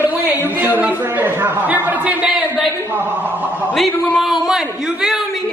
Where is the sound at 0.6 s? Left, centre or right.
Right.